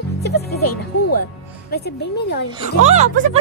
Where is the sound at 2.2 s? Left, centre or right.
Left.